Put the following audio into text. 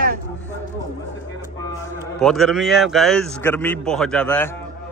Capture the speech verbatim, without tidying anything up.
बहुत गर्मी है गाइस, गर्मी बहुत ज़्यादा है।